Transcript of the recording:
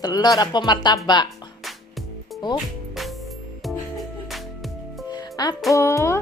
Telur apa martabak? Oh. Apa?